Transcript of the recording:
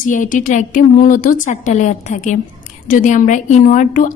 GIT ট্র্যাক্টে মূলত চারটা layer থাকে। যদি আমরা ইনওয়ার্ড টু